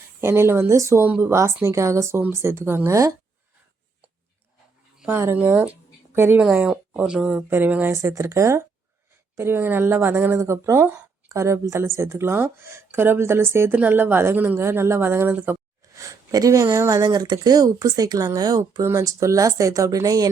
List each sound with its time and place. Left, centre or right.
0.2 s speech: right
5.4 s speech: centre
7.9 s speech: right
16.0 s speech: right
17.0 s speech: right
17.3 s speech: right